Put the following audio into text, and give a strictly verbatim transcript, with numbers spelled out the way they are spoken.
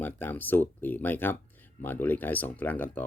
มาตามสูตรหรือไม่ครับ มาดูเลขท้ายสองครั้งกันต่อ